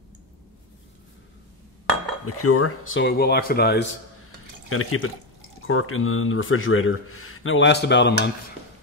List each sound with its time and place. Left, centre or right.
2.2 s speech: left